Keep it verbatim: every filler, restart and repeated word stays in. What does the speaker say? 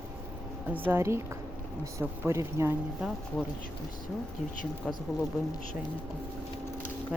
За рік, ось в порівнянні, да, поруч, ось о, дівчинка з голубим ошейником.